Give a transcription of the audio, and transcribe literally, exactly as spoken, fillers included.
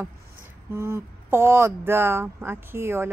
Hum, poda. Aqui, olha.